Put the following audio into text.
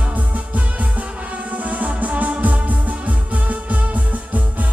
(no speech)